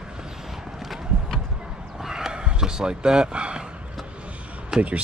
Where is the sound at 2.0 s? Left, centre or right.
Centre.